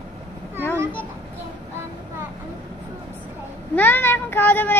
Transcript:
না না না, এখন খাওয়া যাবে না।